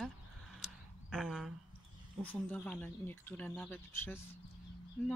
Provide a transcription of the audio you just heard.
Ufundowane niektóre nawet przez